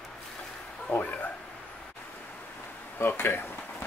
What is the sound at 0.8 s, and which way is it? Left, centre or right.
Speech, left.